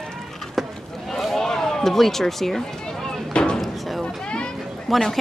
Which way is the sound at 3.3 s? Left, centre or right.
Left.